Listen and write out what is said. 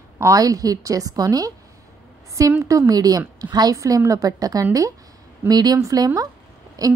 Oil heat చేసుకొని SIM to medium, high ఫ్లేమ్లో పెట్టకండి, మీడియం ఫ్లేమ్.